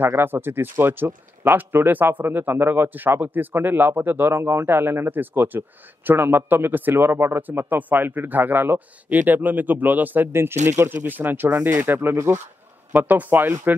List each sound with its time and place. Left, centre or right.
0.0 s a man's voice: right
10.9 s a man's voice: right
12.9 s a man's voice: right